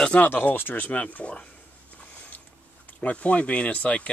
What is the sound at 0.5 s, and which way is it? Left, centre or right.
Speech, left.